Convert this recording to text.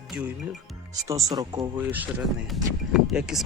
Дюймів 140 ширини. Як і з